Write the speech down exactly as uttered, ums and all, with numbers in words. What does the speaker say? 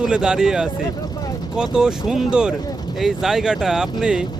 তুলে দাঁড়িয়ে আছি। কত সুন্দর এই জায়গাটা। আপনি।